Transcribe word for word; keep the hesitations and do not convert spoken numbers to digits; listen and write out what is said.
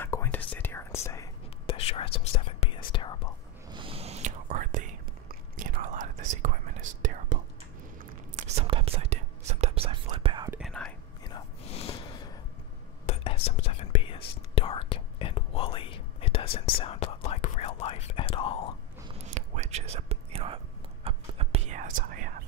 Not going to sit here and say the Shure S M seven B is terrible, or the, you know, a lot of this equipment is terrible. Sometimes I do. Sometimes I flip out and I, you know, the S M seven B is dark and woolly. It doesn't sound like real life at all, which is a, you know, a, a P S I have.